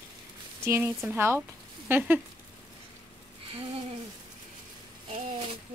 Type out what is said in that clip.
Do you need some help?